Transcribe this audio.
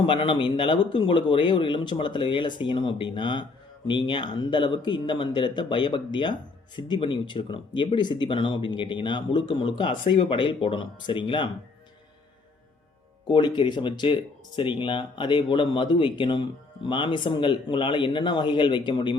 பண்ணணும். இந்த அளவுக்கு உங்களுக்கு ஒரே ஒரு எலுமிச்சம்பழத்தில் வேலை செய்யணும் அப்படின்னா நீங்கள் அந்த அளவுக்கு இந்த மந்திரத்தை பயபக்தியாக சித்தி பண்ணி வச்சுருக்கணும். எப்படி சித்தி பண்ணணும் அப்படின்னு கேட்டிங்கன்னா, முழுக்க முழுக்க அசைவ படையல் போடணும். சரிங்களா? கோழிக்கறி சமைச்சு, சரிங்களா? அதே போல் மது வைக்கணும். மாமிசங்கள் உங்களால் என்னென்ன வகைகள் வைக்க முடியுமோ.